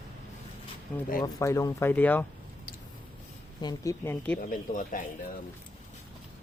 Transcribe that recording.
นี่ดูว่าไฟลงไฟเลี้ยว เนียนกิ๊บเนียนกิ๊บ มันเป็นตัวแต่งเดิม